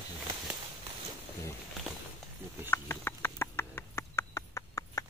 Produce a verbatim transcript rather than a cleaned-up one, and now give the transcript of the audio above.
Oke, sirup.